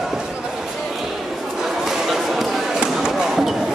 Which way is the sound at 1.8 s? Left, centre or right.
Centre.